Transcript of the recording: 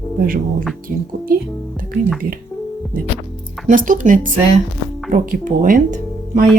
Бежевого відтінку і такий набір ниток. Наступний це Rocky Point. Має.